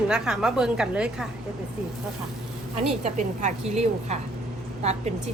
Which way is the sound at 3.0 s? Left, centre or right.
Right.